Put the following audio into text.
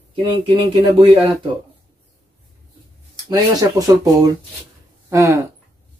Kining kinabuhi nato. Maingon si Apostle Paul,